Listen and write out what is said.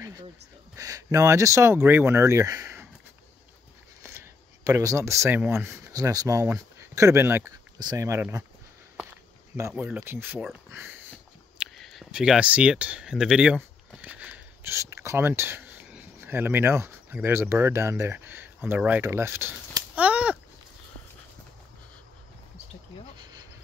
No, I just saw a gray one earlier. But it was not the same one. It was a small one. It could have been like the same, I don't know. Not what we're looking for. If you guys see it in the video, just comment and let me know. Like there's a bird down there on the right or left. Ah! Let's check you out.